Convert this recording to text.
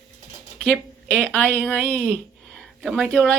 คลิป AI ไง ทำไมเที่ยวไล่